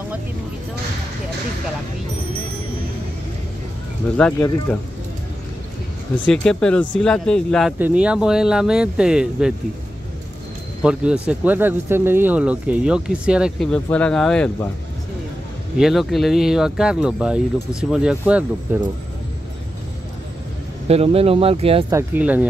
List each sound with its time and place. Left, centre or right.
4.2 s speech: centre
6.2 s speech: centre
10.8 s speech: centre
15.8 s speech: centre
20.9 s speech: right
21.9 s speech: centre